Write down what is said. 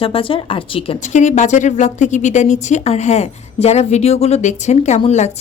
বাজার আর চিকেন। আজকের এই বাজারের ব্লগ থেকে বিদায় নিচ্ছি। আর হ্যাঁ, যারা ভিডিওগুলো দেখছেন কেমন লাগছে।